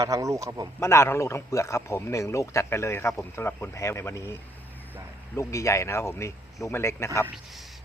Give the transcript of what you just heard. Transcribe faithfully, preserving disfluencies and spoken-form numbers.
ทั้งลูกครับผม มะนาวทั้งลูกทั้งเปลือกครับผมหนึ่งลูกจัดไปเลยนะครับผมสำหรับคนแพ้ในวันนี้ ได้ ลูกใหญ่ๆนะครับผมนี่ลูกไม่เล็กนะครับ